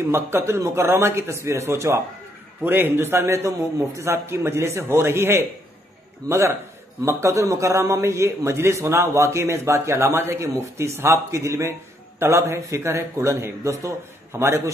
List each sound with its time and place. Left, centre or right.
0.1 s a man's voice: right
2.6 s a man's voice: right